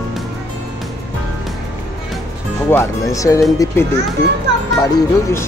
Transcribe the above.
Ma guarda, in Serendipity, b'at rujos.